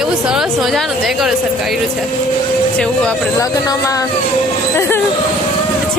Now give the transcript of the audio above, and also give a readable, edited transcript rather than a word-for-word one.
એવું સરસ મજાનું ડેકોરેશન કર્યું છે, જેવું આપણે લગ્નમાં.